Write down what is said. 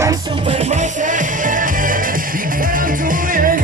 Supermoce i gwarantuję.